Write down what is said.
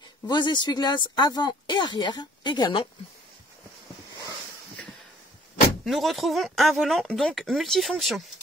Vos essuie-glaces avant et arrière également. Nous retrouvons un volant donc multifonction.